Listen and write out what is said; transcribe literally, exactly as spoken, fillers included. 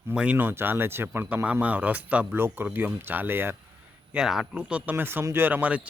મહિનો ચાલે છે, પણ તમે આમાં રસ્તા બ્લોક કરી દો એમ ચાલે યાર? યાર, આટલું તો તમે સમજો યાર, અમારે.